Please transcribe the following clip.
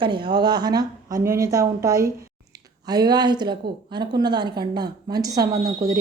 అవగాహన, అన్యోన్యత ఉంటాయి. అవివాహితులకు అనుకున్న దానికన్నా మంచి సంబంధం కుదిరి.